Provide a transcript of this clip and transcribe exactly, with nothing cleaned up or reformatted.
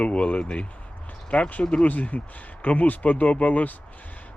Задоволений. Так що, друзі, кому сподобалось,